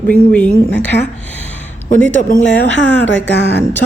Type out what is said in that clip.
วิงวิงนะคะ วันนี้จบลงแล้ว 5 รายการ